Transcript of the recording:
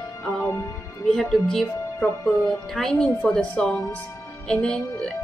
We have to give proper timing for the songs, and then.